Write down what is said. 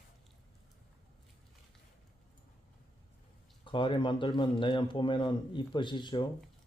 가을에 만들면 내년 봄에는 이뻐지죠.